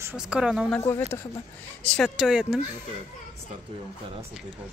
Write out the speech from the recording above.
Z koroną na głowie to chyba świadczy o jednym. No to jak startują teraz o tej porze.